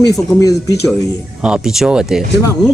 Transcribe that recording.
面法国面是比较而言。啊，比较个对。对伐？我。